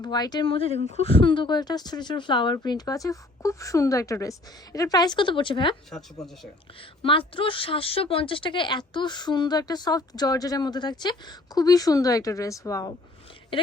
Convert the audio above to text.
হোয়াইটের মধ্যে দেখুন খুব সুন্দর করে একটা ছোটো ছোটো ফ্লাওয়ার প্রিন্ট করা আছে, খুব সুন্দর একটা ড্রেস। এটার প্রাইস কত পড়ছে ভাইয়া? 750 টাকা। মাত্র 750 টাকায় এত সুন্দর একটা সফট জর্জেটের মধ্যে থাকছে, খুবই সুন্দর একটা ড্রেস। ওয়াও। এটা।